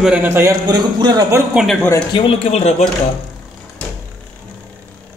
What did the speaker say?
रहना था यार, पूरे को पूरा रबर कांटेक्ट हो रहा है, केवल और केवल रबर का।